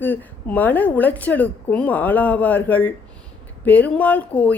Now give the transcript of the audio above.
மன உளைச்சலுக்கும் ஆளாவார்கள். பெருமாள் கோயில்.